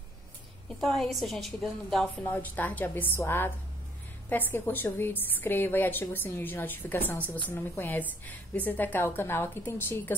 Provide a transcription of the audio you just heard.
Então é isso, gente. Que Deus nos dá um final de tarde abençoado. Peço que curta o vídeo, se inscreva e ative o sininho de notificação se você não me conhece. Visita cá o canal, aqui tem dicas.